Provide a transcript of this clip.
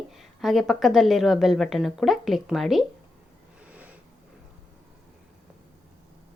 ಹಾಗೆ ಪಕ್ಕದಲ್ಲಿರುವ bell button ಕೂಡ ಕ್ಲಿಕ್ ಮಾಡಿ.